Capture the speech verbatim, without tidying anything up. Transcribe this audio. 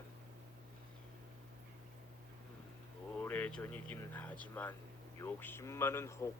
음, 오래전이긴 하지만 욕심 많은 혹.